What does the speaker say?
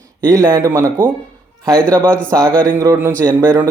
ఈ ల్యాండ్ మనకు Hyderabad Sagar ring road నుంచి 82.